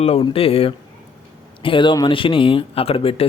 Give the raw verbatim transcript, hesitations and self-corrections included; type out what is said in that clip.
ఉంటే ఏదో మనిషిని అక్కడ పెట్టే.